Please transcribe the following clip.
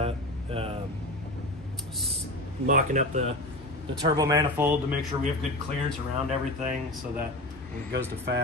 Mocking up the turbo manifold to make sure we have good clearance around everything so that when it goes to